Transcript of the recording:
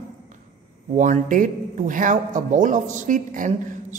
Wanted to have a bowl of sweet and